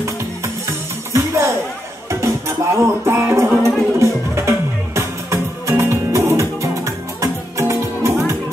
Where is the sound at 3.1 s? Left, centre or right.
Right.